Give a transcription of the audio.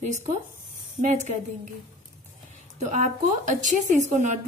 तो इसको मैच कर देंगे। तो आपको अच्छे से इसको नोटबुक।